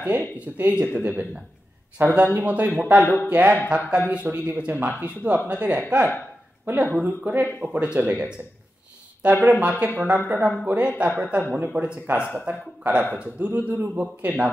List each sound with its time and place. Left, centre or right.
0.0 s speech: right